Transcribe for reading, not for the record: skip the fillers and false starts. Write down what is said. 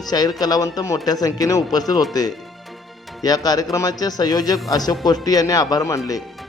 शाहीर कलावंत मोठ्या संख्येने उपस्थित होते. या कार्यक्रमाचे संयोजक अशोक कोष्टी यांनी आभार मानले.